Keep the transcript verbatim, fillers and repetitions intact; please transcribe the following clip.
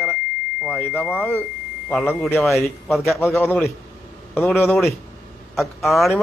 മൈദമാവ് വെള്ളം കൂടിയ മാതിരി. പതുക്കെ പതുക്കെ, ഒന്നുകൂടി ഒന്നുകൂടി ഒന്നുകൂടി. ആണിമ.